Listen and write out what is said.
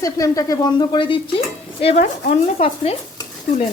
ফ্লেমটাকে বন্ধ করে দিচ্ছি। এবার অন্য পাত্রে তুলে।